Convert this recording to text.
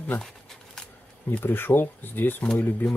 Не пришел здесь мой любимый.